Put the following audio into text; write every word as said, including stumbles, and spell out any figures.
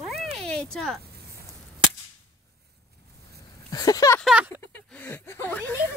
Wait. I didn't even.